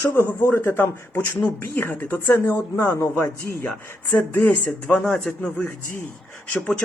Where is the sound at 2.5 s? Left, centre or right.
Left.